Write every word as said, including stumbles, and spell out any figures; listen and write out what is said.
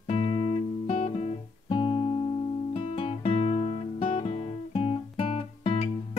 (no speech)